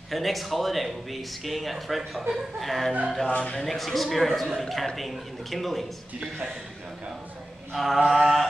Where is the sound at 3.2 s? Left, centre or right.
Left.